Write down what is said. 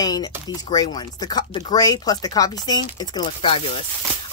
These gray ones. The gray plus the coffee stain, it's going to look fabulous.